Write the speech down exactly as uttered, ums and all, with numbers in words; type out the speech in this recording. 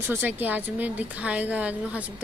सोचा कि आज मैं दिखाएगा, आज मैं हॉस्पिटल।